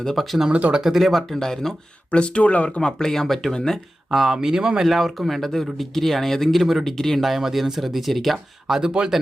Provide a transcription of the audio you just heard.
പക്ഷെ നമ്മൾ തുടക്കത്തിലേ പറഞ്ഞിട്ടുണ്ടായിരുന്നു +2 ഉള്ളവർക്കും അപ്ലൈ ചെയ്യാൻ പറ്റുമെന്ന്. മിനിമം എല്ലാവർക്കും വേണ്ടത് ഒരു ഡിഗ്രിയാണ്. ഏതെങ്കിലും ഒരു ഡിഗ്രി ഉണ്ടായാൽ മതി എന്ന് ശ്രദ്ധിച്ചിരിക്കുക. അതുപോലെ തന്നെ.